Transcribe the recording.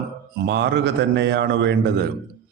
മാറുക തന്നെയാണ് വേണ്ടത്.